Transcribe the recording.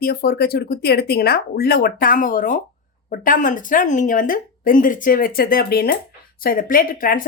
Fork வச்சு இப்படி குத்தி எடுத்தீங்கன்னா உள்ளே ஒட்டாமல் வரும். ஒட்டாமல் வந்துச்சுன்னா நீங்கள் வந்து வெந்துருச்சு வச்சது அப்படின்னு. ஸோ இதை பிளேட்டுக்கு ட்ரான்ஸ்ஃபர்.